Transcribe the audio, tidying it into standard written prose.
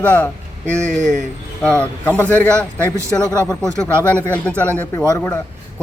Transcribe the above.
ఇది కంపల్సరీగా typist stenographer పోస్టులు ప్రాధాన్యత కల్పించాలని చెప్పి వారు కూడా.